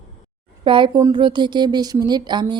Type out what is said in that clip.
প্রায় 15 থেকে 20 মিনিট আমি